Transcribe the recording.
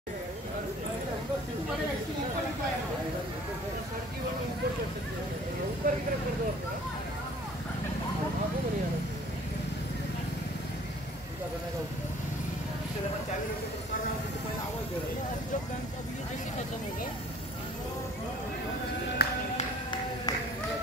ऊपर की तरफ कर दो।